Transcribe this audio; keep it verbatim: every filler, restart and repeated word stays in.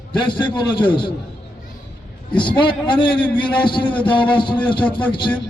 Destek olacağız. İsmail Haniye'nin mirasını ve davasını yaşatmak için.